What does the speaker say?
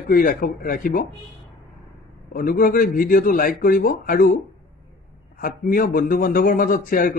কৰি ৰাখিব। অনুগ্ৰহ কৰি ভিডিঅ'টো লাইক কৰিব আৰু আত্মীয় বন্ধু বান্ধৱৰ মাজত শ্বেয়াৰ।